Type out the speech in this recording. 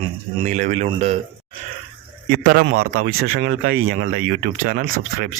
നിലവിലുണ്ട്. ഇത്തരം വാർത്താവിശേഷങ്ങൾക്കായി ഞങ്ങളുടെ YouTube channel subscribe.